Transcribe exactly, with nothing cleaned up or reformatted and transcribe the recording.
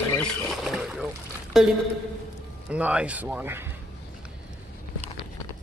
Nice one. There we go. Nice one.